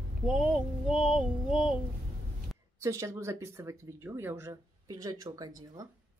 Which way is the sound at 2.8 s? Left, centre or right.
Centre.